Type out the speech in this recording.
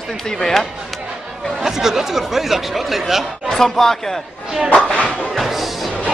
TV, yeah? That's a good phrase, actually. I'll take that. Tom Parker. Yes.